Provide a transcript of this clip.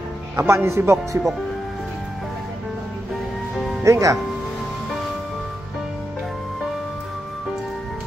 Apa ni sibuk, sibuk. Ingka.